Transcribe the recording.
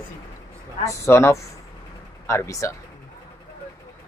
Son of Arbi sir.